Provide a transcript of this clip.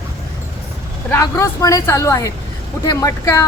रागरोसपणे चालू आहेत. कुठे मटका.